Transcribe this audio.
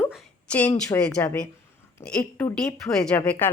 Change হয়ে যাবে, একটু ডিপ হয়ে যাবে।